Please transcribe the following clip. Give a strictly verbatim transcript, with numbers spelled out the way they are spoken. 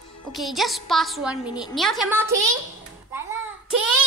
Okay, just past one minute. 你要天猫停。来了。停。